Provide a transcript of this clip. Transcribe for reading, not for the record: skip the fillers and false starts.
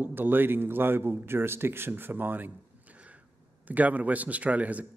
The leading global jurisdiction for mining. The Government of Western Australia has a